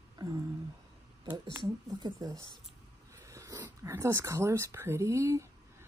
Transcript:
But isn't, look at this. Aren't those colors pretty?